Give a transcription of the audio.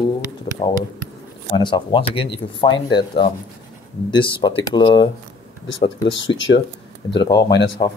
To the power minus half. Once again, if you find that this particular switch here into the power minus half.